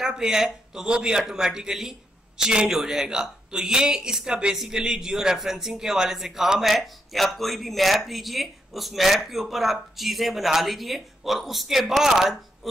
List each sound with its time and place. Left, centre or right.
0.0 s a man's voice: centre